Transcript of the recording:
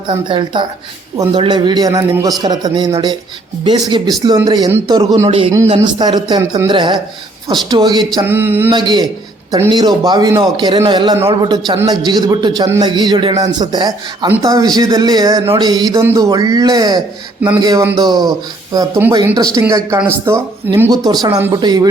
ಅಂತ ಹೇಳ್ತಾ ಒಂದೊಳ್ಳೆ ವಿಡಿಯೋನ ನಿಮಗೋಸ್ಕರ ತಂದಿದ್ದೀನಿ ನೋಡಿ. ಬೇಸಿಗೆ ಬಿಸಿಲು ಅಂದರೆ ಎಂಥವ್ರಿಗೂ ನೋಡಿ ಹೆಂಗೆ ಅನ್ನಿಸ್ತಾ ಇರುತ್ತೆ ಅಂತಂದರೆ, ಫಸ್ಟು ಹೋಗಿ ಚೆನ್ನಾಗಿ ತಣ್ಣೀರು ಬಾವಿನೋ ಕೆರೆನೋ ಎಲ್ಲ ನೋಡ್ಬಿಟ್ಟು ಚೆನ್ನಾಗಿ ಜಿಗಿದ್ಬಿಟ್ಟು ಚೆನ್ನಾಗಿ ಈಜೊಡಿಯೋಣ ಅನಿಸುತ್ತೆ. ಅಂಥ ವಿಷಯದಲ್ಲಿ ನೋಡಿ ಇದೊಂದು ಒಳ್ಳೆ ನನಗೆ ಒಂದು ತುಂಬ ಇಂಟ್ರೆಸ್ಟಿಂಗಾಗಿ ಕಾಣಿಸ್ತು. ನಿಮಗೂ ತೋರಿಸೋಣ ಅಂದ್ಬಿಟ್ಟು ಈ.